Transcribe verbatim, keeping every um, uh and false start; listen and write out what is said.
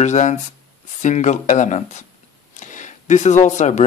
Represents single element. This is also a